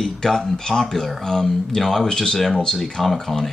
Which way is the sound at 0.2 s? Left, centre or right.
Centre.